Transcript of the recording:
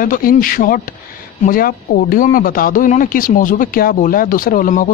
तो in short मुझे आप ऑडियो में बता दो इन्होंने किस मौजू पे क्या बोला है, दूसरे उलमा को।